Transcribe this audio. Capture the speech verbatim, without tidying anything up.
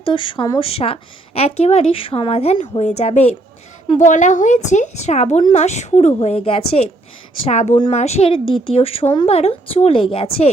সমস্যা একেবারে সমাধান হয়ে যাবে। বলা হয়েছে শ্রাবণ মাস শুরু হয়ে গেছে, শ্রাবণ মাসের দ্বিতীয় সোমবারও চলে গেছে।